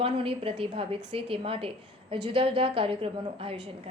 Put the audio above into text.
યુવાનોની પ્રતિભા વિકસે તે માટે જુદા જુદા કાર્યક્રમોનું આયોજન.